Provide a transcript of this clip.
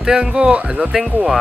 Tengo, no tengo.